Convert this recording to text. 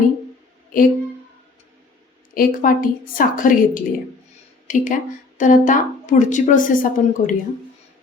एक वाटी साखर घेतली आहे. ठीक आहे, तर आता पुढची प्रोसेस आपण करूया.